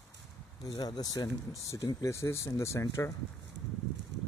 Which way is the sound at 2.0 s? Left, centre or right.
Left.